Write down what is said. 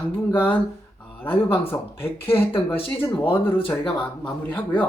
당분간 라이브 방송 100회 했던 건 시즌 1으로 저희가 마무리하고요.